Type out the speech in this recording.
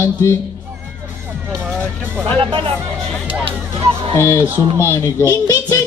Avanti. Sul manico. Invece.